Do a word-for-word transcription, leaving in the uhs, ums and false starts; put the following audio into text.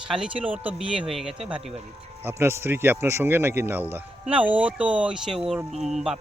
শালি ছিল, ওর তো বিয়ে হয়ে গেছে ভাটি বাড়িতে। আপনার স্ত্রী কি আপনার সঙ্গে নাকি নালদা? না, ও তো সে ওর বাপ।